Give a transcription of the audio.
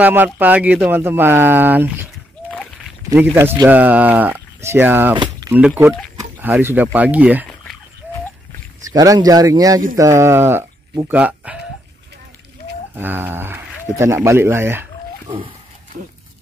Selamat pagi teman-teman. Ini kita sudah siap mendekut. Hari sudah pagi ya. Sekarang jaringnya kita buka. Nah, kita nak balik lah ya.